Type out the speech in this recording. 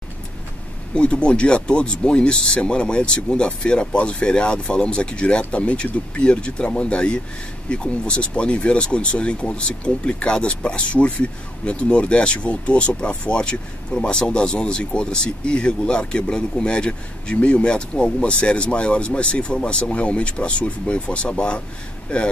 Muito bom dia a todos, bom início de semana, manhã de segunda-feira após o feriado. Falamos aqui diretamente do Pier de Tramandaí e, como vocês podem ver, as condições encontram-se complicadas para surf. O vento nordeste voltou a soprar forte, formação das ondas encontra-se irregular, quebrando com média de meio metro, com algumas séries maiores, mas sem formação realmente para surf, banho força barra.